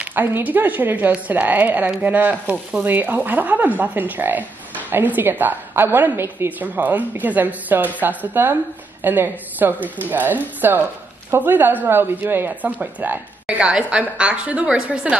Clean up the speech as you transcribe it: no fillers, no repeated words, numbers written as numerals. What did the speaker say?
I need to go to Trader Joe's today, and I'm gonna hopefully, oh, I don't have a muffin tray. I need to get that. I want to make these from home because I'm so obsessed with them and they're so freaking good. So hopefully that is what I will be doing at some point today. All right guys, I'm actually the worst person